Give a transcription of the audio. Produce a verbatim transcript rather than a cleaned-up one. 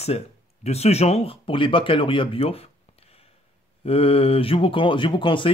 De ce genre pour les baccalauréats B I O F, euh, je vous, je vous conseille.